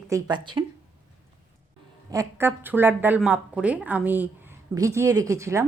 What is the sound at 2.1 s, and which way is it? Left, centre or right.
Speech, centre.